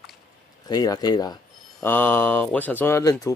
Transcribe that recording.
可以啦，可以啦。啊，我想说要认图。